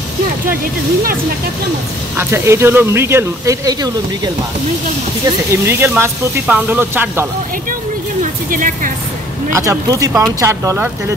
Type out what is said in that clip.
না জর্জ, এটা রুই মাছ না কাতলা মাছ? আচ্ছা, এটা হলো মৃগেল, এইটা হলো মৃগেল মাছ। মৃগেল মাছ। ঠিক আছে, এই মৃগেল মাছ প্রতি পাউন্ড হলো $4। ও, এটাও মৃগেল মাছ, যে লেখা আছে। আচ্ছা, প্রতি পাউন্ড $4, তাহলে।